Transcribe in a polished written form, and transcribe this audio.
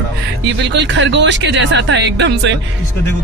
ये बिल्कुल खरगोश के जैसा था एकदम से। इसको देखो।